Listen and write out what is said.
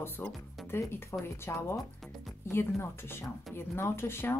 Sposób ty i twoje ciało jednoczy się. Jednoczy się.